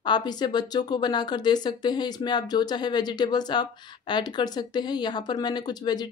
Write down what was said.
आप इसे बच्चों को बनाकर दे सकते हैं। इसमें आप जो चाहे वेजिटेबल्स आप ऐड कर सकते हैं। यहाँ पर मैंने कुछ